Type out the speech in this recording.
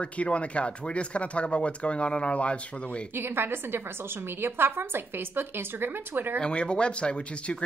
Keto on the Couch. We just kind of talk about what's going on in our lives for the week. You can find us on different social media platforms like Facebook, Instagram, and Twitter. And we have a website, which is